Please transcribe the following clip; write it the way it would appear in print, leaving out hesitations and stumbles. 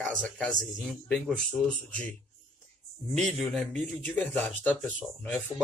Casa, caseirinho, bem gostoso de milho, né? Milho de verdade, tá, pessoal? Não é fubá.